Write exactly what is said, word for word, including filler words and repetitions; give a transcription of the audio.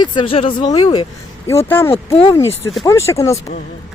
Це вже розвалили. І отам от повністю, ти пам'ятаєш, як у нас